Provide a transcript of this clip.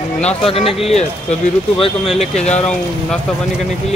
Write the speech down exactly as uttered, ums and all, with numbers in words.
नाश्ता करने के लिए। तो अभी ऋतु भाई को मैं लेके जा रहा हूँ नाश्ता पानी करने के लिए।